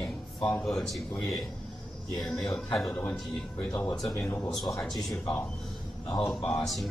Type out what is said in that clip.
放个几个月也没有太多的问题。回头我这边如果说还继续搞，然后把新。